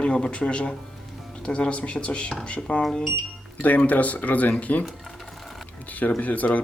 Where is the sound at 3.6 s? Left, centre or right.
Left.